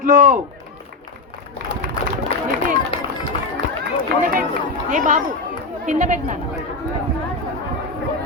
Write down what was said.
నితిన్, కింద పెట్టు. ఏ బాబు, కింద పెట్టినా.